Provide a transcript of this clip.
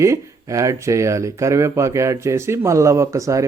Add చేయాలి. కరివేపాకు add చేసి మళ్ళీ ఒక్కసారి.